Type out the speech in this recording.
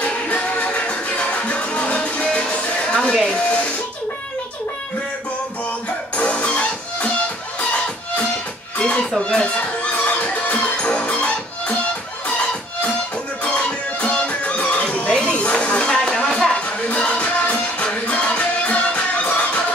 I'm gay. This is so good. Baby, baby, I'm back, I'm back.